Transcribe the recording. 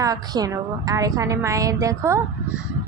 খেয়ে নেবো। আর এখানে মায়ের দেখো।